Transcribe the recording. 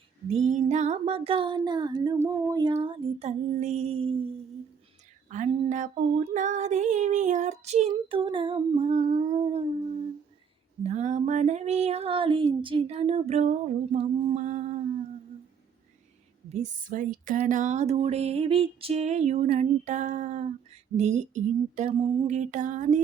నీ నామగానాలు మోయాలి తల్లి. అన్నపూర్ణాదేవి అర్చింతునమ్మా, నా మనవి ఆలించి నను బ్రోవుమమ్మా. విశ్వైకనాథుడే విచ్చేయునంట నీ ఇంట ముంగిట.